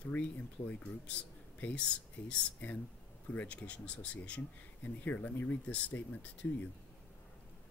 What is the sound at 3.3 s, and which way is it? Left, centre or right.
Speech, left.